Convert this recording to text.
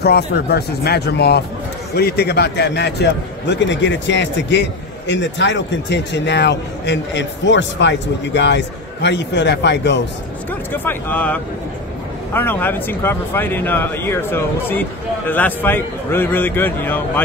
Crawford versus Madrimov. What do you think about that matchup? Looking to get a chance to get in the title contention now and force fights with you guys. How do you feel that fight goes? It's good. It's a good fight. I don't know. I haven't seen Crawford fight in a year, so we'll see. The last fight, really, really good. You know,